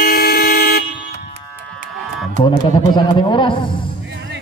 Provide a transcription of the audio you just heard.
Yan po nagtatapos ang ating oras.